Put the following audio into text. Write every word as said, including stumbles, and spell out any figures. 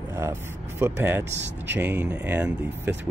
uh, foot pads, the chain, and the fifth